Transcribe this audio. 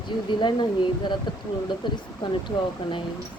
जीव दिला नाही जरा तर थोडं तरी सुखानं ठेवावं का नाही?